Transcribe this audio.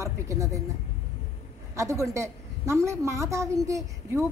അർപ്പിക്കുന്നതെന്ന്. അതുകൊണ്ട് നമ്മൾ മാതാവിന്റെ രൂപ.